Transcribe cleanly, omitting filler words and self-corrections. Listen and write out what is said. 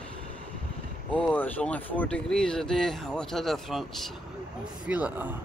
Oh, it's only 4 degrees a day. What a difference. I feel it.